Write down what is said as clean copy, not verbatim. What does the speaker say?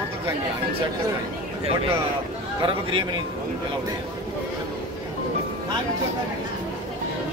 तक जाएंगे, इनसाइड तक जाएंगे, बट गर्भगृह में नहीं अलाउड है।